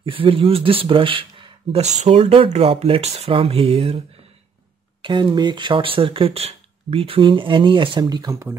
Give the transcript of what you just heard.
If we will use this brush, the solder droplets from here can make short circuit between any SMD component.